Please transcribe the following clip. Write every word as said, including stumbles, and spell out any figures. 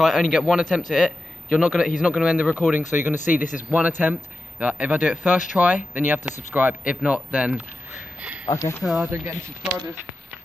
I only get one attempt at it. You're not gonna. He's not gonna end the recording, so you're gonna see this is one attempt. Uh, if I do it first try, then you have to subscribe. If not, then I guess uh, I don't get any subscribers.